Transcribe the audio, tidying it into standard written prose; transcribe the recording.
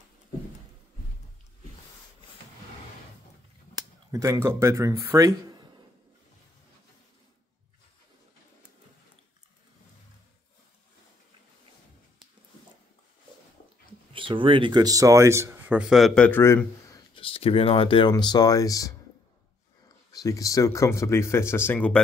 We then got bedroom 3, which is a really good size for a third bedroom, just to give you an idea on the size. So you can still comfortably fit a single bed.